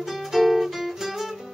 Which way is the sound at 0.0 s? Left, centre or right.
Centre.